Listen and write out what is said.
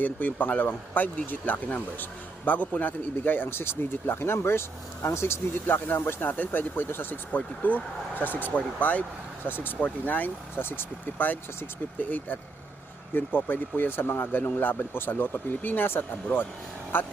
Yan po yung pangalawang 5-digit lucky numbers. Bago po natin ibigay ang 6-digit lucky numbers, ang 6-digit lucky numbers natin, pwede po ito sa 642, sa 645, sa 649, sa 655, sa 658 at yun po, pwede po yan sa mga ganong laban po sa Lotto Pilipinas at abroad. At